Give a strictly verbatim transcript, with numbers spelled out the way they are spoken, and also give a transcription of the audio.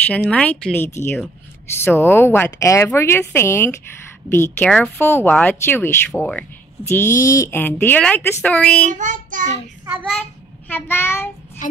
Might lead you. So, whatever you think, be careful what you wish for. The end. Do you like the story? How about, the, how about, how about.